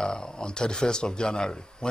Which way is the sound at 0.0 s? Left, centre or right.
Centre.